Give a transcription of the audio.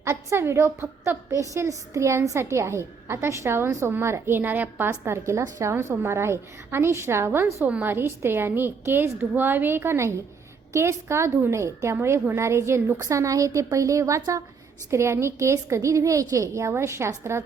आजचा व्हिडिओ फक्त स्पेशल स्त्रियांसाठी आहे. आता श्रावण सोमवार येणाऱ्या 5 तारखेला श्रावण सोमवार आहे आणि श्रावण सोमवारी स्त्रियांनी केस धुवावे का नाही, केस का धुवू नये, त्यामुळे होणारे जे नुकसान आहे ते पहिले वाचा. स्त्रियांनी केस कधी धुवायचे यावर शास्त्रात.